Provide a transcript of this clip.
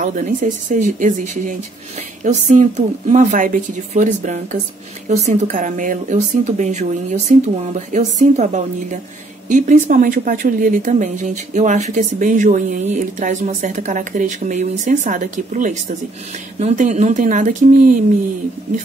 Nem sei se isso existe, gente. Eu sinto uma vibe aqui de flores brancas, eu sinto caramelo, eu sinto benjoim, eu sinto âmbar, eu sinto a baunilha e principalmente o patchouli ali também, gente. Eu acho que esse benjoim aí, ele traz uma certa característica meio incensada aqui pro L'Extase. Não tem nada que me